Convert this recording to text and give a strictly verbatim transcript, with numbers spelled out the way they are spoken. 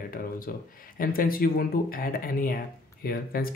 Later also. And friends, you want to add any app here, friends.